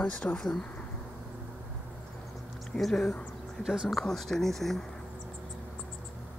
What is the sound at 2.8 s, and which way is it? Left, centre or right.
Speech, centre.